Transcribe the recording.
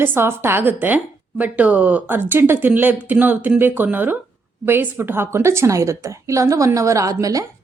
Soft ಆಗುತ್ತೆ. But ಅರ್ಜೆಂಟಾಗಿ ತಿನ್ನಬೇಕು ಅನ್ನೋರು ಬೇಯಿಸ್ಬಿಟ್ಟು ಹಾಕ್ಕೊಂಡ್ರೆ ಚೆನ್ನಾಗಿರುತ್ತೆ. ಇಲ್ಲಾಂದರೆ 1 ಅವರ್ ಆದಮೇಲೆ.